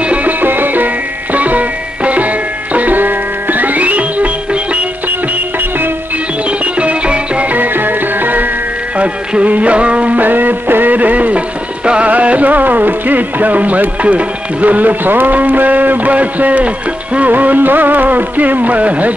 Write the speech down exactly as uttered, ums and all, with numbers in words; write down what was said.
अखियों में तेरे तारों की चमक, जुल्फों में बसे फूलों की महक।